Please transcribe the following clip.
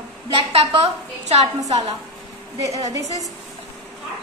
Black pepper, chaat masala. This is.